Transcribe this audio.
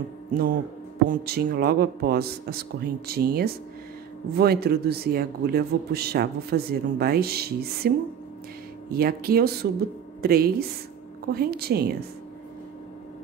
No pontinho logo após as correntinhas. Vou introduzir a agulha, vou puxar, vou fazer um baixíssimo. E aqui eu subo 3 correntinhas.